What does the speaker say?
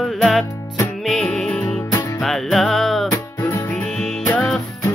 up to me. My love will be your